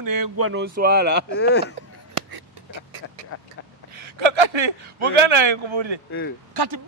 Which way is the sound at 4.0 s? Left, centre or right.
Right.